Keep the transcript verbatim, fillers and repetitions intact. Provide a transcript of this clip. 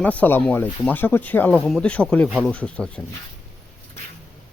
আসসালামু আলাইকুম। আশা করছি আল্লাহর মধ্যে সকলে ভালো সুস্থ আছেন।